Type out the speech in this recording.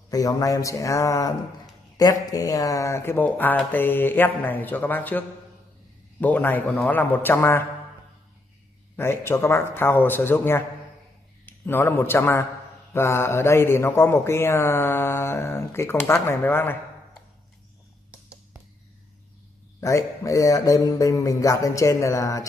Thì hôm nay em sẽ test cái bộ ATS này cho các bác trước. Bộ này của nó là 100A. Đấy, cho các bác tha hồ sử dụng nha. Nó là 100A. Và ở đây thì nó có một cái công tắc này mấy bác này. Đấy, đây bên mình gạt lên trên này là.